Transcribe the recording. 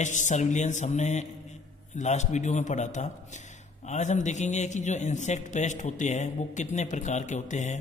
Paste surveillance हमने last video में पढ़ा था। आज हम देखेंगे कि जो इंसेक्ट पेस्ट होते हैं वो कितने प्रकार के होते हैं।